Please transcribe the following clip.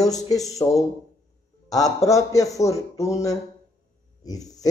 Deus que sou, a própria fortuna e